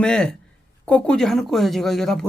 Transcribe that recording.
꺾고지 하는 거예요. 제가 이게 다.